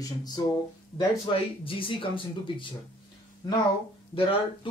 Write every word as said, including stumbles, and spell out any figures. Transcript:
So that's why G C comes into picture. Now there are two.